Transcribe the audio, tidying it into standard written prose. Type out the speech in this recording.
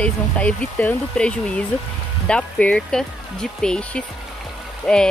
Vocês vão estar evitando o prejuízo da perca de peixes.